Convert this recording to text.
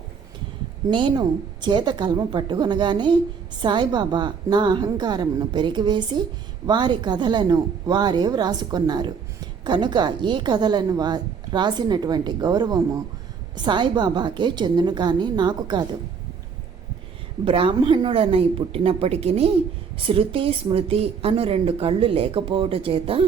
నేను చేత కలము పట్టుకొనగానే సాయిబాబా నా అహంకారమును పెరికివేసి వారి కథలను వారే వ్రాసుకున్నారు. కనుక ఈ కథలను రాసినటువంటి గౌరవము సాయిబాబాకే చెందును కానీ నాకు కాదు. బ్రాహ్మణుడనై పుట్టినప్పటికీ శృతి స్మృతి అను రెండు కళ్ళు లేకపోవుట చేత.